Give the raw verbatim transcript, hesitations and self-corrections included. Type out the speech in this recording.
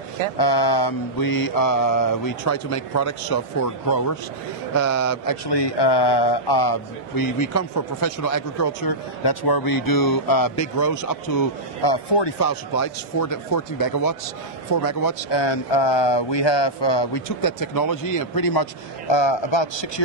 Okay. Um, we uh, we try to make products uh, for growers. Uh, actually, uh, uh, we, we come for professional agriculture. That's where we do uh, big grows up to uh, forty thousand lights, forty megawatts, four megawatts. And uh, we have uh, we took that technology and pretty much uh, about six years.